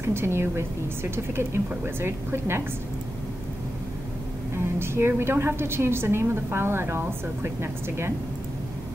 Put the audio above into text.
Continue with the Certificate Import Wizard. Click Next. And here we don't have to change the name of the file at all, so click Next again.